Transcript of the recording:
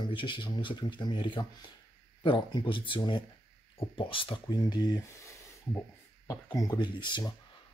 Invece ci sono gli Stati Uniti d'America, però in posizione opposta, quindi boh, vabbè, comunque bellissima.